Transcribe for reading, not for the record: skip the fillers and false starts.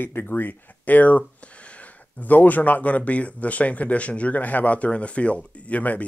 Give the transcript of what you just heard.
Degree air. Those are not going to be the same conditions you're going to have out there in the field. It may be